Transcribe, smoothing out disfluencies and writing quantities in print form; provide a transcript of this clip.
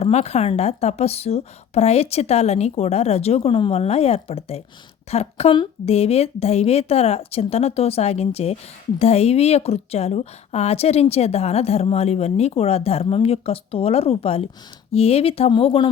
కర్మకాండ, తపస్సు, ప్రాయశ్చిత్తాలని కూడా రజోగుణం వలన ఏర్పడతాయి. తర్కం, దైవేతర చింతనతో సాగించే దైవీయ కృత్యాలు, ఆచరించే దాన ధర్మాలు ఇవన్నీ కూడా ధర్మం యొక్క స్థూల రూపాలు. ఏవి తమోగుణం.